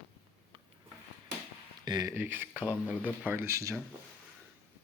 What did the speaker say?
Eksik kalanları da paylaşacağım.